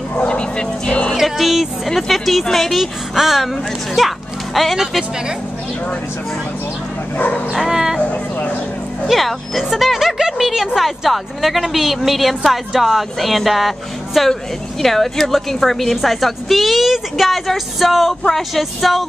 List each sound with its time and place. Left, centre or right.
0.2 s music: left
1.2 s a woman's voice: centre
3.2 s a woman's voice: centre
7.2 s speech: left
7.5 s speech: centre
8.0 s speech: left
9.0 s a woman's voice: centre